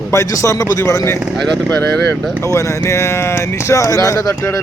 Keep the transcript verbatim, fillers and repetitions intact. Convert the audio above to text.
ബൈജു സാറിന്റെ പുതിയ പടം. അതിനകത്ത് പെരേരയുണ്ട്. അതുപോലെ നി- നിഷ എന്ന ഗുലാന്റെ തട്ടുകടയിൽ.